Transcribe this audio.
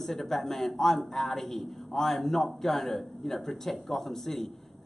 Said to Batman, I'm out of here. I am not going to, protect Gotham City.